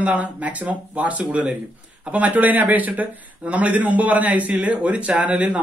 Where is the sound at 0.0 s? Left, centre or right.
Right.